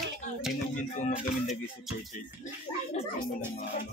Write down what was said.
Hindi mo yun ito magamin lagi supporters. Hindi mo lang maano.